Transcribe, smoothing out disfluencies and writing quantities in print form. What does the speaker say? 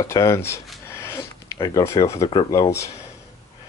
Turns. I've got a feel for the grip levels.